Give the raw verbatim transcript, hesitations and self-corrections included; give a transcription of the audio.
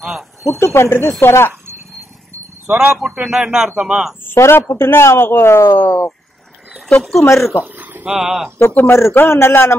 புட்டு பண்றது சொரா. சொரா புட்டுன்னா என்ன அர்த்தமா? சொரா புட்டுன்னா தொக்கு மாதிரி இருக்கும். தொக்கு மாதிரி இருக்கும். நல்லா.